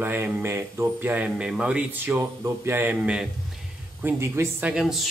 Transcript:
M, doppia M, Maurizio, doppia M. Quindi questa canzone.